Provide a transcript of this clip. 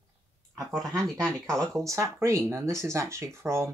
I've got a handy dandy colour called Sap Green, and this is actually from